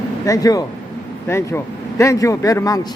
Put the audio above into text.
Thank you. Thank you. Thank you very much.